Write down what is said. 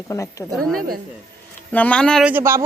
এখন একটা দাও। না মানার ওই যে বাবু।